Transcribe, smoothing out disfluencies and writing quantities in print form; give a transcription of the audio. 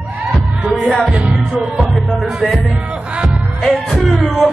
Do we have a mutual fucking understanding? And two,